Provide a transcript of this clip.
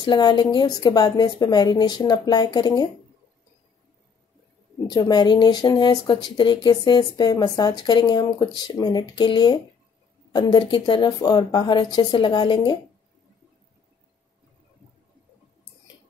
लगा लेंगे। उसके बाद में इस पर मैरिनेशन अप्लाई करेंगे। जो मैरिनेशन है इसको अच्छी तरीके से इस पर मसाज करेंगे हम कुछ मिनट के लिए, अंदर की तरफ और बाहर अच्छे से लगा लेंगे।